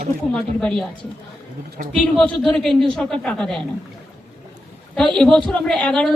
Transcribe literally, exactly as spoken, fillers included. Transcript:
লক্ষ মাটির বাড়ি আছে। তিন বছর ধরে কেন্দ্রীয় সরকার টাকা দেয় না। তাই এবছর আমরা এগারো।